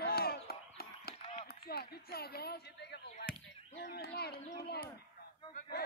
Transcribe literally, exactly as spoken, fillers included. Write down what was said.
Good shot, good shot, guys. A little louder, a little louder.